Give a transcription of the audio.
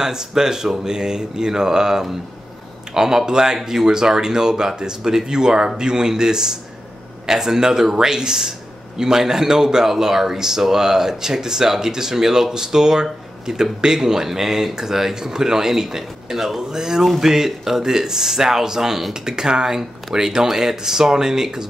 Special, man. You know, all my black viewers already know about this, but if you are viewing this as another race, you might not know about Lawry's. So check this out. Get this from your local store. Get the big one, man, because you can put it on anything. And a little bit of this Sazon. Get the kind where they don't add the salt in it, because